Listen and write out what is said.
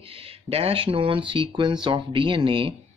Dash known sequence of DNA.